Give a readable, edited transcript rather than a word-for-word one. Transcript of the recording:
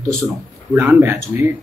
तो सुनो, उड़ान बैच में।